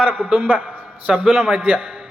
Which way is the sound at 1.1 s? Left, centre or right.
Centre.